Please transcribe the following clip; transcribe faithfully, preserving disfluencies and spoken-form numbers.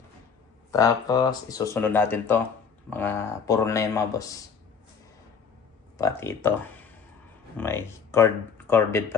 Tapos, isusunod natin to. Mga purol na yan, mga boss. Pati ito. May cord, corded pa.